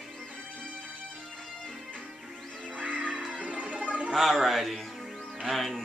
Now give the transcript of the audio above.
Alrighty. And